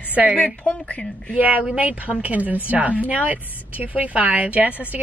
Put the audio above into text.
So we made pumpkins. Yeah, we made pumpkins and stuff. Now it's 2:45. Jess has to go.